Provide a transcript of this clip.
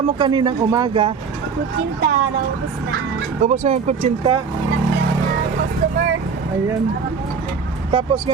Mo kaninang umaga? Kutsinta, naubos na. Ubos na yung kutsinta. Pinakyaw na customer. Ayan. Tapos.